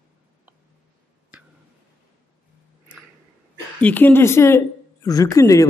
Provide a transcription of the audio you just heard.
İkincisi rükün deniyor.